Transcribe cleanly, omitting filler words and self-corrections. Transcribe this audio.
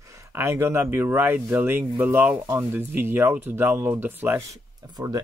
I'm gonna be write the link below on this video to download the flash for the